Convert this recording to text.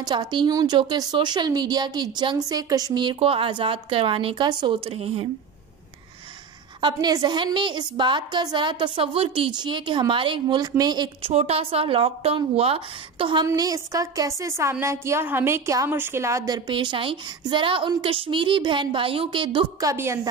चाहती हूँ जो कि सोशल मीडिया की जंग से कश्मीर को आज़ाद करवाने का सोच रहे हैं। अपने जहन में इस बात का ज़रा तसव्वुर कीजिए कि हमारे मुल्क में एक छोटा सा लॉकडाउन हुआ तो हमने इसका कैसे सामना किया और हमें क्या मुश्किलात दरपेश आईं। ज़रा उन कश्मीरी बहन भाइयों के दुख का भी अंदाज़ा।